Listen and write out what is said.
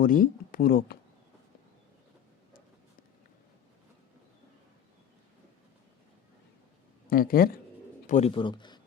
পরিপূরক, একের পরিপূরক।